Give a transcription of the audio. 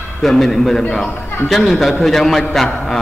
គឺអត់មានអ្នកមើលតែម្ដង។ អញ្ចឹងយើងត្រូវធ្វើយ៉ាងម៉េចតា?